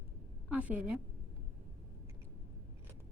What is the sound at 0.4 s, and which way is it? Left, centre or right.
Speech, centre.